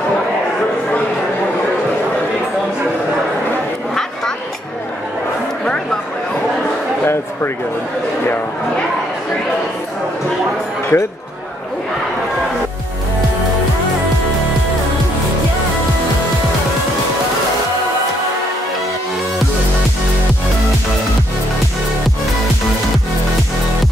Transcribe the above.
Hot, hot. Very lovely. That's pretty good. Yeah. Good?